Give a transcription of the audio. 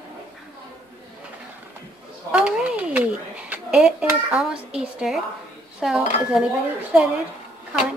Alright, it is almost Easter, so is anybody excited? Comment.